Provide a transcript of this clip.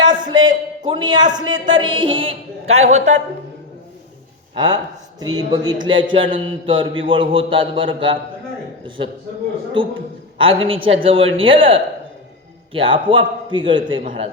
असले, कुणी असले तरीही काय होतात? हा, स्त्री बघितल्याच्या नंतर विवळ होतात बर का. जसं तूप अग्नीच्या जवळ नेलं की आपोआप पिघळते महाराज.